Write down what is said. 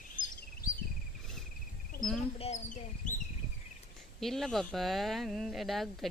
இல்லை பாப்பா, இந்த டாக்.